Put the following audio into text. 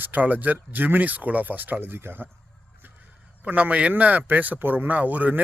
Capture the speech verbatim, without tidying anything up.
Astrologer, Gemini school of அஸ்ட்ராலஜிக்காக. இப்போ நம்ம என்ன பேச போகிறோம்னா, ஒரு.